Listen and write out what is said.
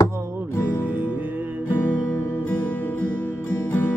hauj lwm.